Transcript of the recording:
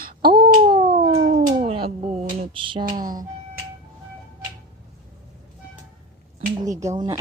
Oh, nabunot siya. Ang ligaw na.